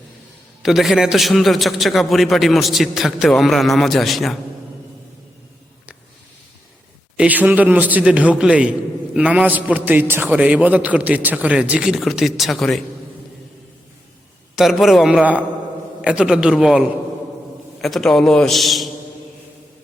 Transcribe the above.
তো দেখেন, এত সুন্দর চকচকা পরিপাটি মসজিদ থাকতেও আমরা নামাজে আসি না। এই সুন্দর মসজিদে ঢুকলেই নামাজ পড়তে ইচ্ছা করে, ইবাদত করতে ইচ্ছা করে, জিকির করতে ইচ্ছা করে। তারপরেও আমরা এতটা দুর্বল, এতটা অলস।